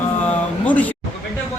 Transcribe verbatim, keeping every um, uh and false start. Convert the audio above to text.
మూడు. ఒక బిడ్డ.